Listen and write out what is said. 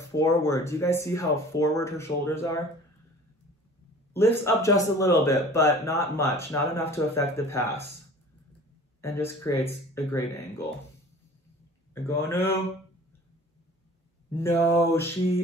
Forward. Do you guys see how forward her shoulders are? Lifts up just a little bit, but not much, not enough to affect the pass. And just creates a great angle. Egonu. No, she